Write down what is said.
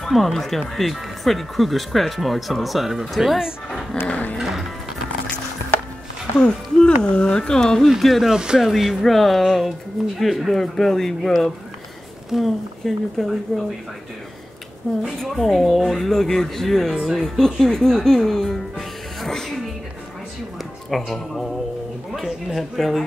Mommy's got big Freddy Krueger scratch marks on the side of her face. Do I? Oh, yeah. Look, look. Oh, who's getting a belly rub? Who's getting our belly rub? Oh, get your belly rub. I believe I do. Oh, look at you. Oh, getting that belly.